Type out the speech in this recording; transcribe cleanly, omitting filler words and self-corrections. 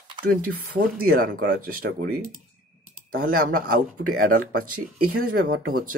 24 দিয়ে রান করার চেষ্টা করি, তাহলে আমরা আউটপুটে অ্যাডাল্ট পাচ্ছি। এখানে যে ব্যাপারটা হচ্ছে,